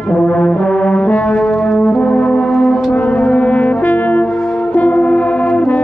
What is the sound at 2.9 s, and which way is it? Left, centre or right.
Brass instrument, left.